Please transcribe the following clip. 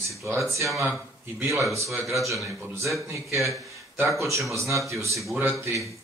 Situacijama i bila je uz svoje građane i poduzetnike, tako ćemo znati osigurati.